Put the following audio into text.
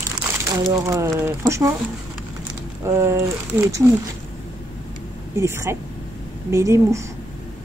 Alors, franchement, il est tout mou. Il est frais, mais il est mou.